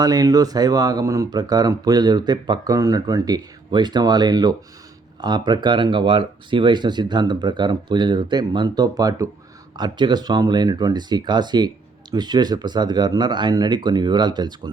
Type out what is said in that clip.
ఆలయంలో శైవ ఆగమనం ప్రకారం పూజలు జరుగుతాయి. పక్కన ఉన్నటువంటి వైష్ణవాలయంలో ఆ ప్రకారంగా వారు శ్రీ వైష్ణవ సిద్ధాంతం ప్రకారం పూజలు జరుగుతాయి. మనతో పాటు అర్చక స్వాములైనటువంటి శ్రీ కాశీ విశ్వేశ్వర ప్రసాద్ గారు ఉన్నారు. ఆయన అడిగి కొన్ని వివరాలు తెలుసుకుందాం.